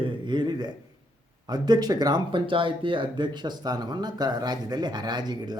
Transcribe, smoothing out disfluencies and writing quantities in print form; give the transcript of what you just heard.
ಏನಿದೆ, ಅಧ್ಯಕ್ಷ, ಗ್ರಾಮ ಪಂಚಾಯಿತಿ ಅಧ್ಯಕ್ಷ ಸ್ಥಾನವನ್ನು ರಾಜ್ಯದಲ್ಲಿ ಹರಾಜಿಗಿಡಲಾಗಿದೆ.